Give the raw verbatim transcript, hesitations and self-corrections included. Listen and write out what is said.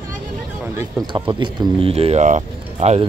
Freunde, ich bin kaputt, ich bin müde, ja. Also.